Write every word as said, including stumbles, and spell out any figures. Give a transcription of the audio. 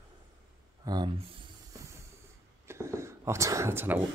Um, I don't, I don't know what.